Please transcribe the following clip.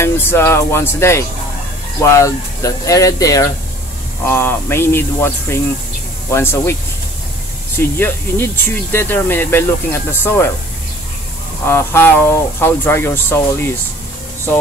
Once a day, while that area there may need watering once a week. So you need to determine it by looking at the soil, how dry your soil is. So.